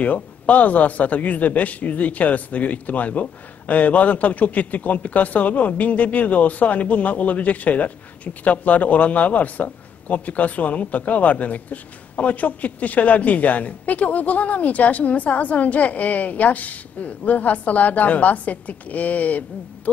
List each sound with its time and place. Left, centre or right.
0.0 s speech: left